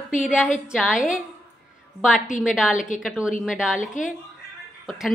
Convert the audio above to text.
P रहा है चाय बाटी में डाल के, कटोरी में डाल के, और ठंडी।